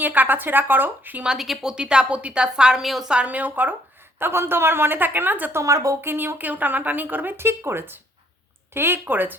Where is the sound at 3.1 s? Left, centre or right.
Right.